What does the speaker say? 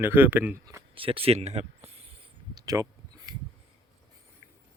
ก็คือเป็นเสร็จสิ้นนะครับ จบ